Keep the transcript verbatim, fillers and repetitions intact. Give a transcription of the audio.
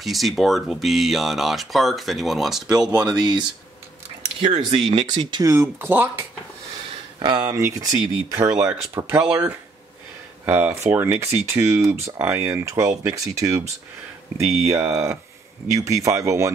P C board will be on Osh Park if anyone wants to build one of these. Here is the Nixie tube clock. Um, you can see the parallax propeller, uh, four Nixie tubes, I N twelve Nixie tubes, the uh, U P five oh one.